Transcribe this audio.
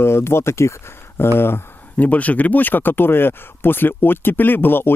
Два таких небольших грибочка, которые после оттепели, была